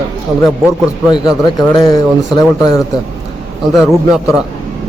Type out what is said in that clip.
ಅಂದರೆ ಬೋರ್ ಕೊರೆಸ್ಬೇಕಾದ್ರೆ ಕೆಳಗಡೆ ಒಂದು ಸೆಲೆಗಳ ಥರ ಇರುತ್ತೆ, ಅಂದರೆ ರೂಟ್ ಮ್ಯಾಪ್ ಥರ.